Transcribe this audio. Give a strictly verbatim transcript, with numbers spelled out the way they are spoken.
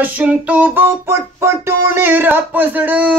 ماشومتوب او پټ پټونې را په زړه.